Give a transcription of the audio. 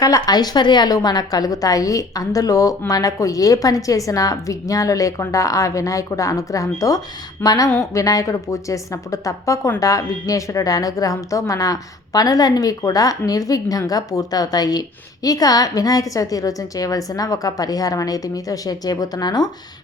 సకల ఐశ్వర్యాలు మనకు కలుగుతాయి. అందులో మనకు ఏ పని చేసినా విఘ్నాలు లేకుండా ఆ వినాయకుడు అనుగ్రహంతో మనము వినాయకుడు పూజ చేసినప్పుడు తప్పకుండా విఘ్నేశ్వరుడి అనుగ్రహంతో మన పనులన్నీ కూడా నిర్విఘ్నంగా పూర్తవుతాయి. ఇక వినాయక చవితి రోజున చేయవలసిన ఒక పరిహారం అనేది మీతో షేర్ చేయబోతున్నాను.